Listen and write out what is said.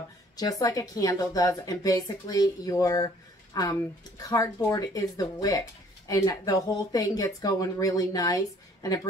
Just like a candle does, and basically your cardboard is the wick, and the whole thing gets going really nice, and it